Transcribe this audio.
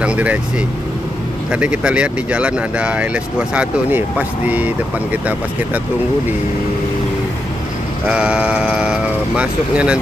Direksi. Tadi kita lihat di jalan ada LS21 nih, pas di depan kita, pas kita tunggu di masuknya nanti.